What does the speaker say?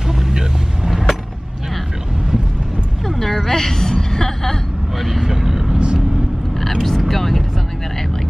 Pretty good. Yeah. How do you feel? I feel nervous. Why do you feel nervous? I'm just going into something that I have like